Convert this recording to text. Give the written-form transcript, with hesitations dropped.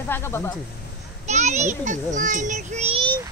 బాగా బాబా. అయిపోయింది కదా.